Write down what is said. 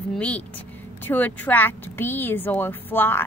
Meat to attract bees or flies.